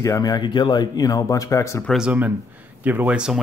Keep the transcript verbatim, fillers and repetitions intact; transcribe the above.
I mean, I could get like, you know, a bunch of packs of the Prizm and give it away somewhere.